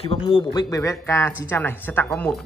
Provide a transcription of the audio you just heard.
Khi bác mua bộ mic BVSK 900 này sẽ tặng có một.